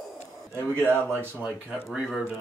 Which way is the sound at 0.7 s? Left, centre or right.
Right.